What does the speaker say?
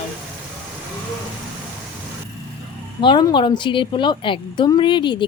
গরম গরম চিড়ের পোলাও একদম রেডি।